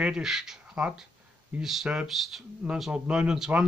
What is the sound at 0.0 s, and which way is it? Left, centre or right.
A man's voice, centre.